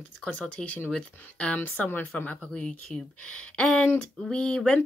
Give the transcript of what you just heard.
consultation with someone from apha YouTube, and we went.